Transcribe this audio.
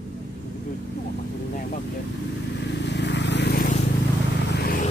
Begitu langsung nembak ya.